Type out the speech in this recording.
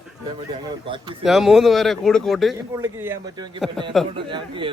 ഞാൻ മൂന്ന് പേരെ കൂടി കൂട്ടി. ഈ പുള്ളിക്ക് ചെയ്യാൻ പറ്റുമെങ്കിൽ പിന്നെ എന്തുകൊണ്ട് ഞങ്ങൾക്ക്?